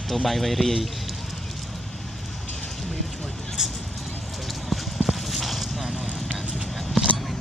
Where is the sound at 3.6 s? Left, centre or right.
Centre.